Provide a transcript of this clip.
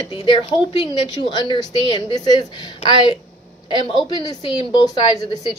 They're hoping that you understand. This is, I am open to seeing both sides of the situation.